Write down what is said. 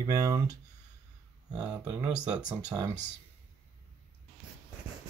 Rebound, but I notice that sometimes.